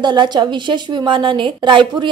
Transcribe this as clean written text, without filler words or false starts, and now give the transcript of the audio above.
दलाच्या विशेष विमानाने रायपूर.